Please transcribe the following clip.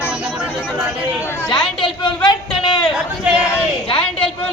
Joint ఎల్పిఓలు వెంటనే, joint ఎల్పిఓలు.